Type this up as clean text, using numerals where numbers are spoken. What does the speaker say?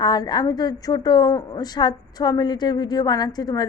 আর আমি তো ছোটো 7-6 মিনিটের ভিডিও বানাচ্ছি, তোমরা।